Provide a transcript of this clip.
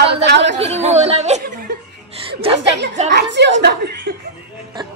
आउँदा फेरि ऊ होला। झप झप झप।